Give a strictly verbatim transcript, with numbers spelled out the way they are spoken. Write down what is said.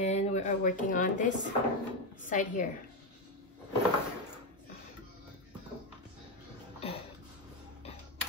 And we are working on this side here.